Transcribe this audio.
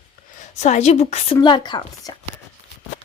Sadece bu kısımlar kalacak.